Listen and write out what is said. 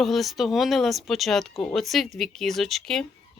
Глистогонила спочатку оцих дві кізочки.